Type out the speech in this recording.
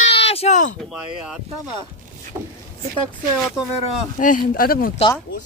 いしょ。お前頭下手くそやわ、止める。え、頭打った？